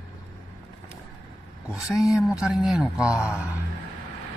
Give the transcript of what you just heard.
5000円も足りねえのか。